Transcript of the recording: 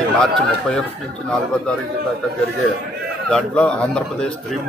మార్చి 31 నుంచి 4వ తారీఖు దాకా జరిగే దాంట్లో ఆంధ్రప్రదేశ్.